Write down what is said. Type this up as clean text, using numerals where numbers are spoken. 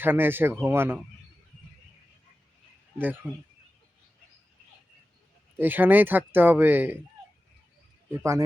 এখানে এসে ঘুমানো। দেখুন, এখানেই থাকতে হবে এই পানি।